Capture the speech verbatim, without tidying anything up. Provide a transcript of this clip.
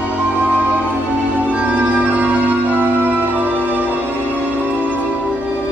(no speech)